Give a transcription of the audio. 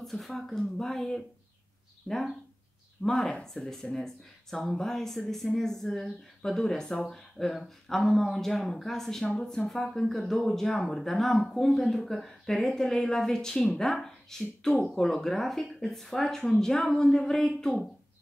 Să fac în baie, da? Marea să desenez, sau în baie să desenez pădurea, sau am numai un geam în casă și am vrut să-mi fac încă două geamuri, dar n-am cum pentru că peretele e la vecini, da? Și tu, colografic, îți faci un geam unde vrei tu.